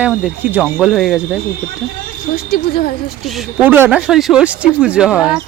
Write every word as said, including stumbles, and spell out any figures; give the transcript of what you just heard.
আমাদের কি জঙ্গল হয়ে গেছে তাই পুকুরটা। ষষ্ঠী পুজো হয়, ষষ্ঠী পুজো। পড়ুয়া না, সরি, ষষ্ঠী পুজো হয়।